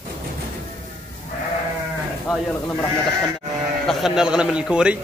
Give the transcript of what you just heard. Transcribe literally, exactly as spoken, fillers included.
ها هي الغنم، رحنا دخلنا دخلنا الغنم للكوري.